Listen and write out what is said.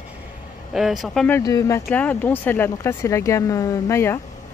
Sur pas mal de matelas, dont celle-là. Donc là, c'est la gamme Maya.